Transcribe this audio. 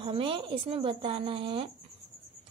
हमें इसमें बताना है।